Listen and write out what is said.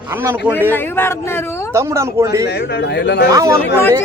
అన్న అనుకోండి, లైవ్ పెడుతున్నారు. తమ్ముడు అనుకోండి, మామ అనుకోండి.